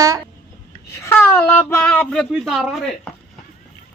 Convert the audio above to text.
শালা বাপ রে, তুই দাঁড়া রে।